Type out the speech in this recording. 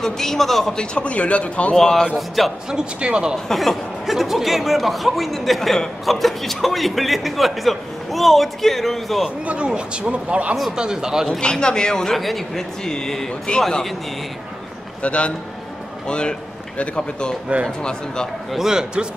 게임하다가 갑자기 차문이 열려가지고 당황스러웠다고. 와, 진짜. 삼국지 게임하다가 핸드폰 게임을 막 하고 있는데 갑자기 차문이 열리는 거야. 그래서 우와, 어떻게 이러면서. 순간적으로 확 집어넣고 바로 아무도 없다는 데서 나가지고. 게임남이에요 오늘? 당연히 그랬지. 프로 게임남. 아니겠니. 짜잔. 오늘 레드카펫도 네. 엄청났습니다. 오늘 드레스.